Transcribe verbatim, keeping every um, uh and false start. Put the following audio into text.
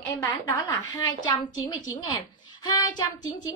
Em bán đó là hai trăm chín mươi chín ngàn. hai trăm chín mươi chín.